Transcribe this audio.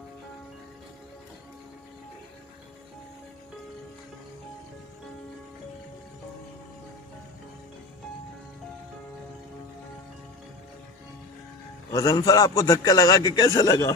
गज़नफर, आपको धक्का लगा के कैसा लगा?